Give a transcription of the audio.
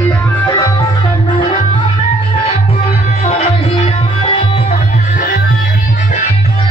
(no speech)